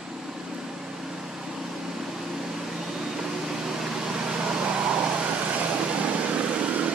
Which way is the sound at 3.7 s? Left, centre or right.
Centre.